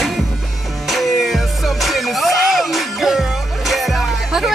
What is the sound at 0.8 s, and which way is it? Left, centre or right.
Music, centre.